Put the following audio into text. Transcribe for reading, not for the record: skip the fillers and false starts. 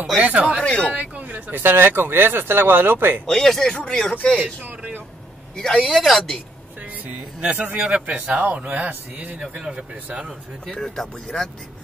Congreso. Es un río. Esta no es el Congreso, esta es la Guadalupe. Oye, ese es un río, ¿eso qué es? Es un río. Y ahí es grande. Sí. Sí, no es un río represado, no es así, sino que lo represaron, ¿sí me entiende? Pero está muy grande.